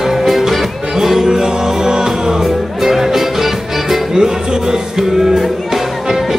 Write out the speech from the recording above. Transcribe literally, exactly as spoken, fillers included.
Oh Lord, Lord, so good.